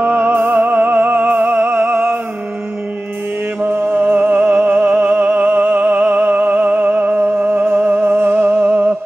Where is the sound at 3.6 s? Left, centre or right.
Right.